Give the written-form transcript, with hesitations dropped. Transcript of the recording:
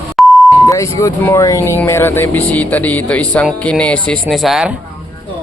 Guys, good morning. Meron tayong bisita dito. Isang kinesis ni sir.